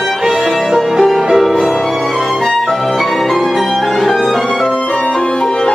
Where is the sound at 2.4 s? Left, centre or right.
Centre.